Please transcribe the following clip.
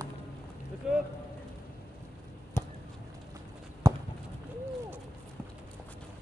됐어.